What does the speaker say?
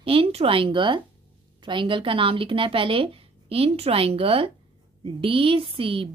In triangle, triangle का नाम लिखना है पहले, in triangle DCB।